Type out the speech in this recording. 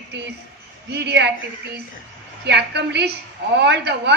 Video activities. He accomplished all the work.